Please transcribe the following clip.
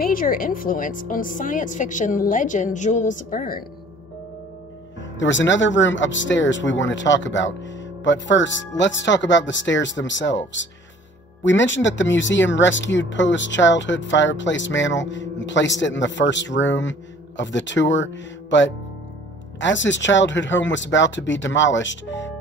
Major influence on science fiction legend Jules Verne. There was another room upstairs we want to talk about, but first, let's talk about the stairs themselves. We mentioned that the museum rescued Poe's childhood fireplace mantel and placed it in the first room of the tour, but as his childhood home was about to be demolished,